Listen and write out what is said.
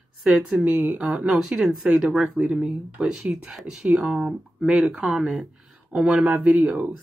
Said to me, no, she didn't say directly to me, but she made a comment on one of my videos.